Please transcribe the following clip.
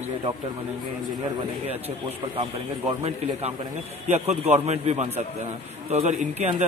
Doctor बनेंगे, engineer बनेंगे, अच्छे पोस्ट पर काम करेंगे, गवर्नमेंट के लिए काम करेंगे या खुद गवर्नमेंट भी बन सकते हैं। तो अगर इनके अंदर।